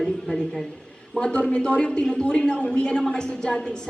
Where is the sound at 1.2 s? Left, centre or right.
Left.